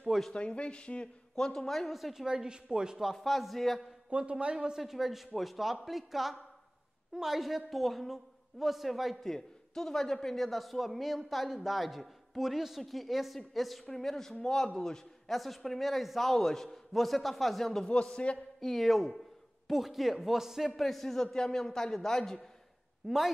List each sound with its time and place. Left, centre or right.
0.3 s speech: left
1.3 s a man's voice: centre
2.1 s a woman's voice: centre
3.0 s a man's voice: centre
4.1 s a woman's voice: right
4.7 s a man's voice: centre
9.2 s a man's voice: centre
15.2 s a man's voice: centre
18.3 s speech: left
18.6 s a man's voice: centre
20.8 s a man's voice: centre
23.0 s a man's voice: centre